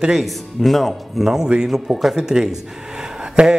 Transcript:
F3? Não, não veio no Poco F3.